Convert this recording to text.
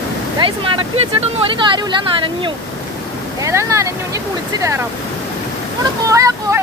Guys, മടക്കി വെച്ചിട്ടൊന്നും ഒരു കാര്യമില്ല, നനഞ്ഞു. ഏതായാലും നനഞ്ഞു. ഇനി കുളിച്ച് കയറാം. ഇവിടെ പോയാ പോയ.